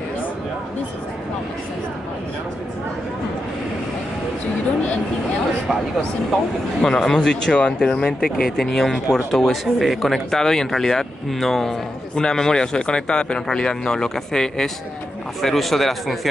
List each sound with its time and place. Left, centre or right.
6.8 s speech: centre